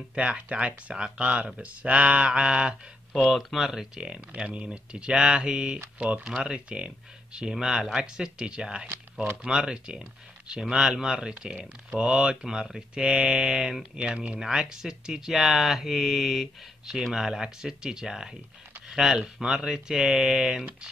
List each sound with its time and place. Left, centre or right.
0.1 s speech: centre
3.1 s speech: centre
4.3 s speech: right